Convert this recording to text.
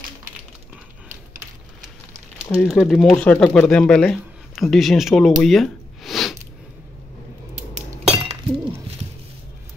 तो इसका remote setup करते हैं हम पहले। डिश इंस्टॉल हो गई है।